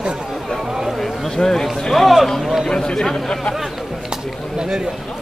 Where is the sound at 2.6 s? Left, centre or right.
Centre.